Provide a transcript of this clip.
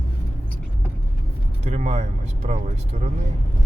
Тримаємось правої сторони.